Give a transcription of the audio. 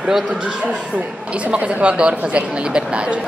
Broto de chuchu. Isso é uma coisa que eu adoro fazer aqui na Liberdade.